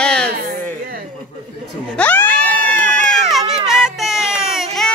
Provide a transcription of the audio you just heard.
Yes. Ah, happy birthday!